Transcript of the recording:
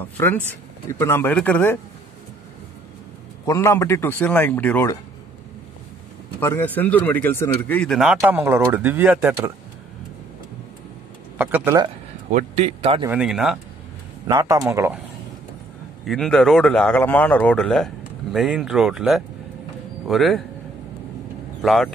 Friends, இப்போ நம்ம இருக்கிறது கொண்டாம்பட்டி டு சீலநாயக்கன்பட்டி ரோடு. பாருங்க, செந்தூர் மெடிக்கல்ஸ்னு இருக்கு. இது நாட்டாமங்கலம் ரோடு, திவ்யா தேட்டர் பக்கத்தில் ஒட்டி தாண்டி வந்தீங்கன்னா நாட்டாமங்கலம். இந்த ரோடில், அகலமான ரோடில், மெயின் ரோட்டில் ஒரு பிளாட்.